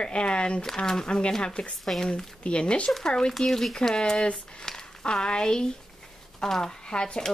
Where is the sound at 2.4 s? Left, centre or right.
Left.